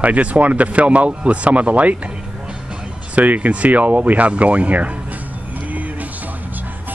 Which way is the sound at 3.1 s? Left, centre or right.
Right.